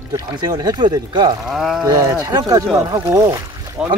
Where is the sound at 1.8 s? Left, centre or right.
Centre.